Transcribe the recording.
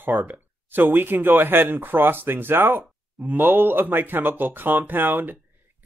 carbon. So we can go ahead and cross things out. Mole of my chemical compound.